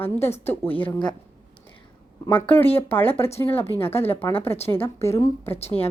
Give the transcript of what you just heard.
அந்தஸ்து உயருங்க. மக்களுடைய பல பிரச்சனைகள் அப்படின்னாக்கா அதில் பண பிரச்சனை தான் பெரும் பிரச்சனையாக.